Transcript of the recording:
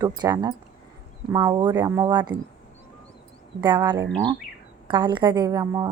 YouTube channel. మా ఊరి అమ్మవారి దేవాలయము కాళికాదేవి అమ్మవారి.